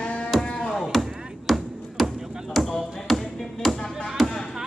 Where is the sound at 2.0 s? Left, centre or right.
Centre.